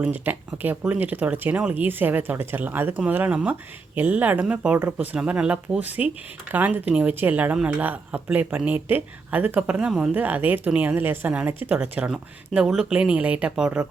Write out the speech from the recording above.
புழிஞ்சிட்டேன். Okay, புழிஞ்சிட்டு தொடச்சிங்கன்னா உங்களுக்கு ஈஸியாகவே தொடச்சிடலாம். அதுக்கு முதல்ல நம்ம எல்லா இடமே பவுட்ரு பூசின மாதிரி நல்லா பூசி காஞ்ச துணியை வச்சு எல்லா இடமும் நல்லா அப்ளை பண்ணிவிட்டு அதுக்கப்புறம் தான் நம்ம வந்து அதே துணியை வந்து லேசாக நனைச்சி தொடச்சிடணும். இந்த உள்ளுக்குள்ளேயும் நீங்கள் லைட்டாக பவுட்ரு.